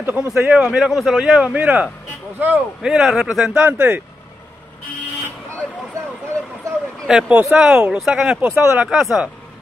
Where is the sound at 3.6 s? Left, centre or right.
Right.